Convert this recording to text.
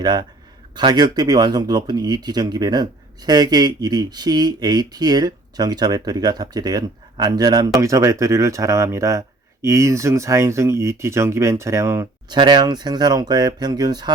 가격 대비 완성도 높은 ET 전기밴은 세계 1위 CATL 전기차 배터리가 탑재된 안전한 전기차 배터리를 자랑합니다. 2인승, 4인승 ET 전기밴 차량은 차량 생산원가의 평균